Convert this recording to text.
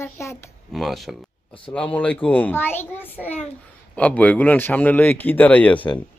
মাশাআল্লাহ। আসসালামু আলাইকুম। ওয়ালাইকুম আসসালাম। আব্বু, এগুলো সামনে লয়ে কি দাঁড়াই আছেন?